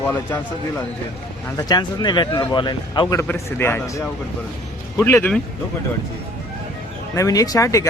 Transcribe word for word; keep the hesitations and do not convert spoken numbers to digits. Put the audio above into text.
बोलायला चान्सच दिला नाही ते. आता चान्सच नाही भेटणार बोलायला, अवघड परिस्थिती आहे आज. लय अवघड परिस्थिती. कुठले तुम्ही? लोखंडवाडीची. नवीन एकशे आठ आहे का?